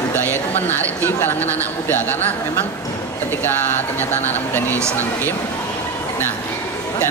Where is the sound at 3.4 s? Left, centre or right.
Left.